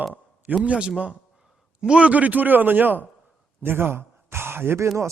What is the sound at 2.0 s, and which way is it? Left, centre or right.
A man's voice, right.